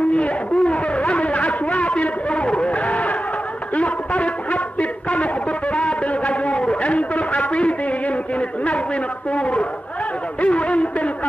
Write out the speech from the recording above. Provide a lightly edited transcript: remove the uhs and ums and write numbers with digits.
حبوب الرمل عشواطي البحور، لقطرة حبة قمح بتراب الغيور، عند الحصيدة يمكن تمون قصور. وانت.